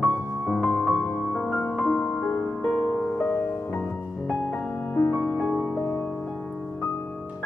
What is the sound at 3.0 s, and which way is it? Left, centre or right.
Music, left.